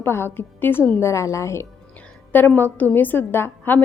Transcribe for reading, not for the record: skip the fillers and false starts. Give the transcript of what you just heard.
पहा किती सुंदर आला आहे. तर मग तुम्हीसुद्धा हा.